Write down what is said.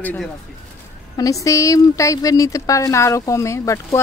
মানে সেম টাইপের নিতে পারেন আরো কমে, বাট।